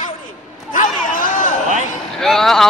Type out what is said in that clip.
เออเอา